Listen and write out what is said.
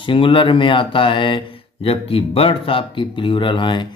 Singular में आता है, जबकि बर्ड्स आपकी प्लूरल हैं।